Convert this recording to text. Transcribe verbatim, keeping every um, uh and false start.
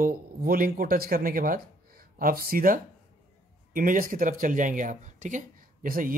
तो वो लिंक को टच करने के बाद आप सीधा इमेजेस की तरफ चल जाएंगे आप, ठीक है। जैसे ये।